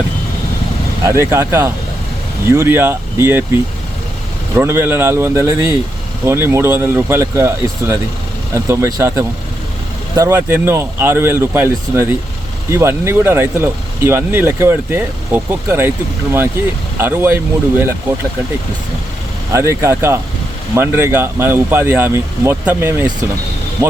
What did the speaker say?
అదే కాక urea, DAP 2400అది only 300 రూపాయలకు ఇస్తున్నది, 90%. తర్వాత ఎన్నో 6,000 రూపాయలు ఇస్తున్నది. ఇవన్నీ కూడా రైతులు ఇవన్నీ లెక్క పెడితే ఒక్కొక్క రైతు కుటుంబానికి 63,000 కోట్ల కంటే ఎక్కువ ఇస్తున్నాం. అదే కాక మన్రేగా, మన ఉపాధి హామీ మొత్తం మేమే ఇస్తున్నాం.